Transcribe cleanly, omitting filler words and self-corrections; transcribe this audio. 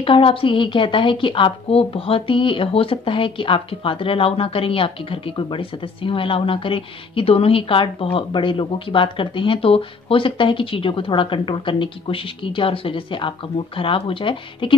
Card आपसे यही कहता है कि आपको बहुत ही हो सकता है कि आपके फादर अलाउ ना करें या आपके घर के कोई बड़े सदस्य हों अलाउ ना करें। ये दोनों ही कार्ड बहुत बड़े लोगों की बात करते हैं, तो हो सकता है कि चीज़ों को थोड़ा कंट्रोल करने की कोशिश की जाए और उस वजह से आपका मूड खराब हो जाए, लेकिन।